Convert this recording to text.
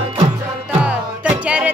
तो।